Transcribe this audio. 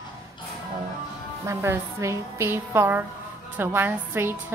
Number 3B4 to 132.